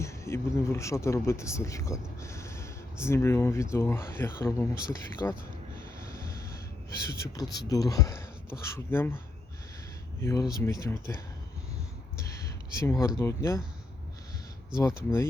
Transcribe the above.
І будемо вирушати робити сертифікат. Знімлю вам відео, як робимо сертифікат, всю цю процедуру. Так що йдемо його розмитнювати. Всім гарного дня. Звати мене.